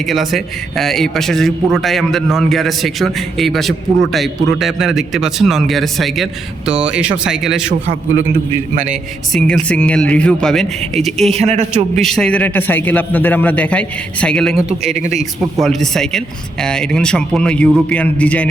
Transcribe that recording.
Cycle আছে। এই পাশে যদি পুরোটাই আমাদের নন গিয়ারের সেকশন, এই পাশে পুরোটাই আপনারা দেখতে পাচ্ছেন নন গিয়ারের সাইকেল। তো এইসব সাইকেলের সবগুলো কিন্তু মানে single single review পাবেন। এই যে এইখানে একটা 24 সাইজের একটা সাইকেল আপনাদের আমরা দেখাই। সাইকেলটা কিন্তু এটা কিন্তু এক্সপোর্ট কোয়ালিটির সাইকেল, এটা কিন্তু সম্পূর্ণ ইউরোপিয়ান ডিজাইন।